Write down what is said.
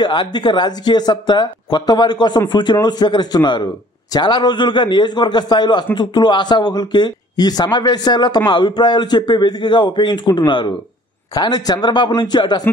ఆర్థిక, రాజకీయ సత్తా, కొత్త వారి కోసం సూచనలు స్వీకరిస్తున్నారు. చాలా రోజులుగా నియోజకవర్గ స్థాయిలో అసంతృప్తులు, ఆశావహులకి ఈ సమావేశాల్లో తమ అభిప్రాయాలు చెప్పే వేదికగా ఉపయోగించుకుంటున్నారు. కానీ చంద్రబాబు నుంచి అటు